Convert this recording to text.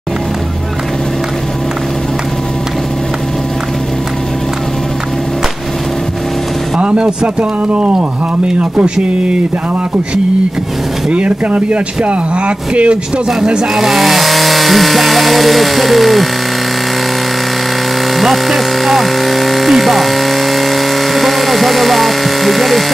A máme odstartováno, Hami na koši, dává košík, Jirka nabíračka, Haky už to zařezává, už dává vodu do středu. Mates a Týba. Ty budou rozhodovat, viděli jste.